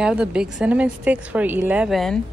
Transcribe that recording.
I have the big cinnamon sticks for 11.